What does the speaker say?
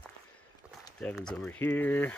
Devin's over here.